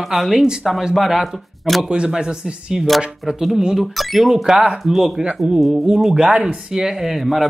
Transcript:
Além de estar mais barato, é uma coisa mais acessível, acho que para todo mundo. E o lugar em si é maravilhoso.